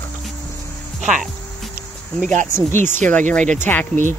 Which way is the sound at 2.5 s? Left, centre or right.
Left.